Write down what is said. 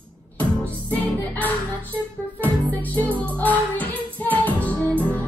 Just say that I'm not your preferred sexual orientation.